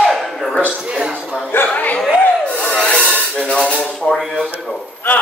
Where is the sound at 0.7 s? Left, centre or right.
Right.